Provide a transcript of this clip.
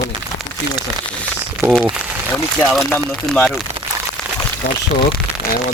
ও অনেকে আমার নাম নতুন মারুফ। দর্শক।